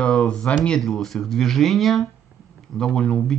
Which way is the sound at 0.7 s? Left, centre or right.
Centre.